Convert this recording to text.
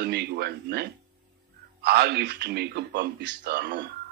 మీకు వెంటనే ఆ గిఫ్ట్ మీకు పంపిస్తాను.